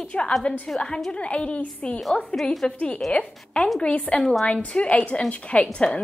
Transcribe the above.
Heat your oven to 180 C or 350 F and grease and line 2 8-inch cake tins.